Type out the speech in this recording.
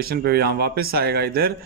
पे यहाँ वापस आएगा इधर।